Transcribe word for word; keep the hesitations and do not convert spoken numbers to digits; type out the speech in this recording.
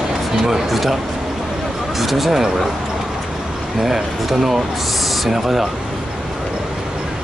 すごい、豚。豚じゃないのこれ。ねえ、豚の背中だ。